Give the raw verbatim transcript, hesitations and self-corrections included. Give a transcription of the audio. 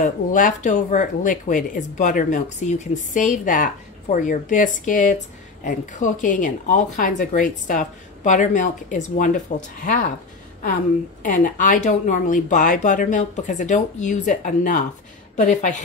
Leftover liquid is buttermilk, so you can save that for your biscuits and cooking and all kinds of great stuff. Buttermilk is wonderful to have. Um, and I don't normally buy buttermilk because I don't use it enough. But if I